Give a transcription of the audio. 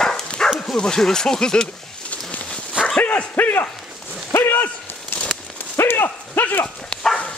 Kurwa się rozpokój. Hej raz! Hej raz! Hej raz! Hej raz! Zaczyna!